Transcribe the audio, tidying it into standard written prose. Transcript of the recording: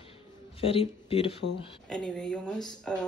Very beautiful. Anyway, jongens.